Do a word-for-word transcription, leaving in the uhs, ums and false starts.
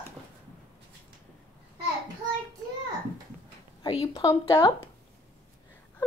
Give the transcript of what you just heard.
I pumped up. Are you pumped up?